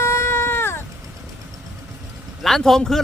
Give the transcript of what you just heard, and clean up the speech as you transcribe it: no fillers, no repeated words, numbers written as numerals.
ร้านผมคือ